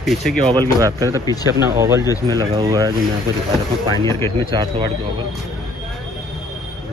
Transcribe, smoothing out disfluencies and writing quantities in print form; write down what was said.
पीछे की ओवल की बात करें तो पीछे अपना ओवल जो इसमें लगा हुआ है, जो मैं आपको दिखा देता हूँ, पायनियर के इसमें 400 वाट का ओवल।